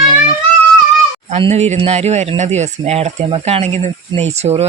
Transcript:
അന്ന് വിരുന്നുകാർ വരുന്ന ദിവസം ഏടത്തിയമ്മക്കാണെങ്കിൽ നെയ്ച്ചോറ്.